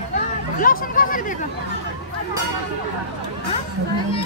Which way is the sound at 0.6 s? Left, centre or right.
Centre.